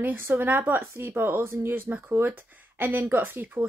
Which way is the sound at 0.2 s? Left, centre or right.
Right.